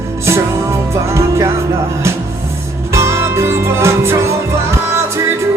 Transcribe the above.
Sampaikanlah aku bertobat hidup.